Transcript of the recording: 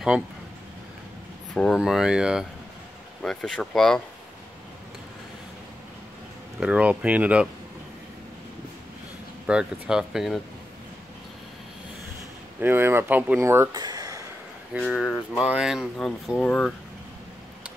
Pump for my my Fisher plow. Got her all painted up. Brackets half painted. Anyway, my pump wouldn't work. Here's mine on the floor.